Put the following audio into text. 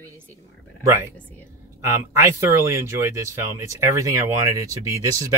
To see tomorrow, but I Right. To see it. I thoroughly enjoyed this film. It's everything I wanted it to be. This has been